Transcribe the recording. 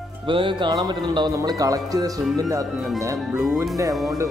ഇപ്പോൾ നിങ്ങൾക്ക് കാണാൻ പറ്റുന്നുണ്ടാവും, നമ്മൾ കളക്ട് ചെയ്ത ഷ്രിമ്പിന്റെ അകത്ത് തന്നെ ബ്ലൂവിന്റെ എമൗണ്ട്.